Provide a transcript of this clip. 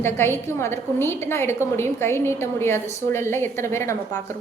இந்த கைக்கும் அதற்கும் நீட்டுனா எடுக்க முடியும், கை நீட்ட முடியாத சூழல்ல எத்தனை பேரை நம்ம பார்க்குறோம்.